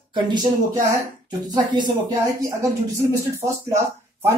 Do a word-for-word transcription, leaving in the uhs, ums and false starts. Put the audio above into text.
Condition वो क्या है, जो दूसरा केस है वो क्या है कि अगर judicial magistrate first class find।